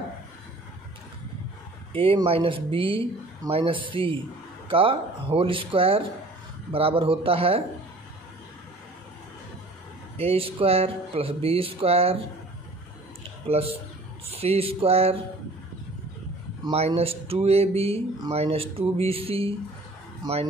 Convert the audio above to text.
A minus B minus C का whole square बराबर होता है A square plus B square plus C square minus 2ab minus 2bc minus।